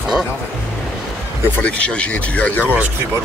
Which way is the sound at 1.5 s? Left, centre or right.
Centre.